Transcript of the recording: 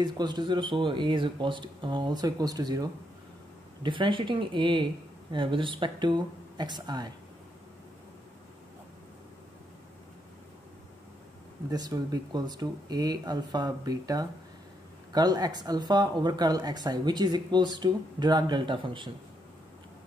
Is equals to 0, so A is equals to, also equals to 0. Differentiating A with respect to xi, this will be equals to A alpha beta curl x alpha over curl xi, which is equals to Dirac delta function.